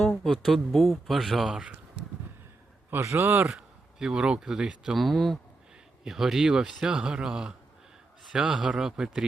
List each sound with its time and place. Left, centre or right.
0.0 s a sound: centre
0.3 s speech: centre
3.0 s speech: right
3.9 s speech: centre
4.9 s speech: centre
6.1 s speech: centre